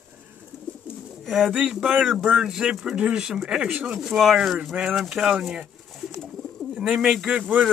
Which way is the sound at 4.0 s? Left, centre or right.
Centre.